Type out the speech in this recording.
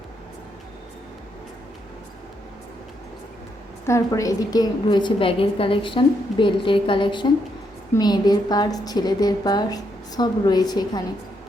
তারপরে এদিকে রয়েছে ব্যাগের কালেকশান, বেল্টের কালেকশান, মেয়েদের পার্স, ছেলেদের পার্স সব রয়েছে এখানে।